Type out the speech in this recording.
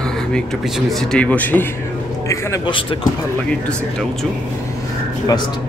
আমি একটু পিছনে সিটেই বসি, এখানে বসতে খুব ভালো লাগে, একটু সিটটা উঁচু। বাসটা।